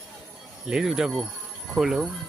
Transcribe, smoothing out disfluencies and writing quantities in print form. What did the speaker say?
လေးဆူဓာတ်ပုံခိုလုံ။